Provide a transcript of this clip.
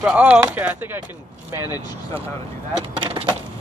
Oh, okay, I think I can manage somehow to do that.